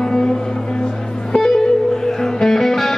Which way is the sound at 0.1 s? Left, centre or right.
Centre.